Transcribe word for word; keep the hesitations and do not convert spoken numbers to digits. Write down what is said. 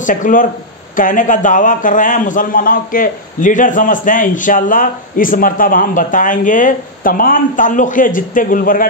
Secular कहने का दावा कर रहे हैं, मुसलमानों के लीडर समझते हैं, इंशाअल्लाह इस मर्तबा हम बताएंगे तमाम ताल्लुक़ के जितने गुलबर्गा।